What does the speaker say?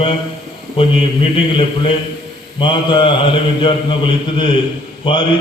ಒಂಜಿ ಮೀಟಿಂಗ್ ಲೆಪ್ಪುಲೆ ಮಾತ ಹಳೆ ವಿದ್ಯಾರ್ಥಿನಕುಲು ಇತ್ತದು. ವಾರಿ.